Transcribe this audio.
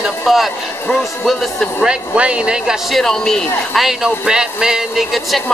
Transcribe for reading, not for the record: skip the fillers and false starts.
The fuck? Bruce Willis and Brett Wayne ain't got shit on me. I ain't no Batman, nigga. Check my